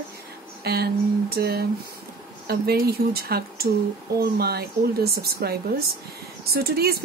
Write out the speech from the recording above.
And a very huge hug to all my older subscribers. So today's